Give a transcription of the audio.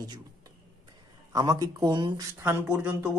নিযুত। আমাকে কোন স্থান পর্যন্ত?